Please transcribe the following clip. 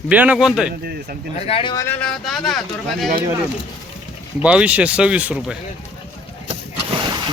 बियाणं कोणतं आहे? 2226 रुपये.